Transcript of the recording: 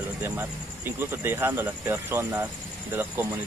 Los demás, incluso dejando a las personas de las comunidades.